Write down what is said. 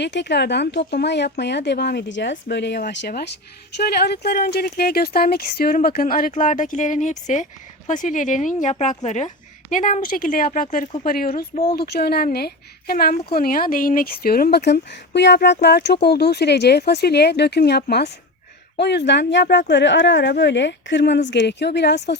Tekrardan toplama yapmaya devam edeceğiz. Böyle yavaş yavaş. Şöyle arıkları öncelikle göstermek istiyorum. Bakın arıklardakilerin hepsi fasulyelerin yaprakları. Neden bu şekilde yaprakları koparıyoruz? Bu oldukça önemli. Hemen bu konuya değinmek istiyorum. Bakın bu yapraklar çok olduğu sürece fasulye döküm yapmaz. O yüzden yaprakları ara ara böyle kırmanız gerekiyor. Biraz fasulye